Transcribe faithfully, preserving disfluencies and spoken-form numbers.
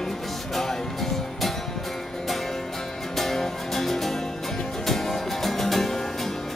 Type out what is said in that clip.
The skies.